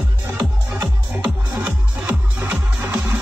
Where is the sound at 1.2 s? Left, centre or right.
Centre.